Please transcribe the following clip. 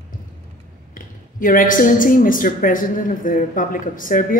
Your Excellency, Mr. President of the Republic of Serbia,